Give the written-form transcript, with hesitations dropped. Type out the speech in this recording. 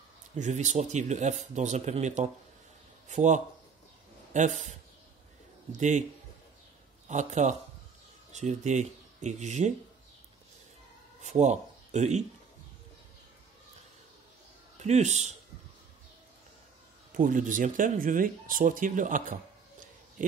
Je vais sortir le F dans un premier temps fois F D AK sur D XJ fois EI plus, pour le deuxième terme, je vais sortir le AK. Et